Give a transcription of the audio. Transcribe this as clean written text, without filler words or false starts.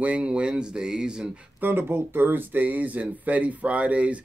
Wing Wednesdays and Thunderbolt Thursdays and Fetty Fridays.